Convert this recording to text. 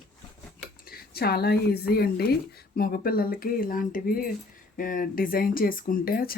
చాలా ఈజీ అండి. మగపిల్లలకి ఇలాంటివి డిజైన్ చేసుకుంటే.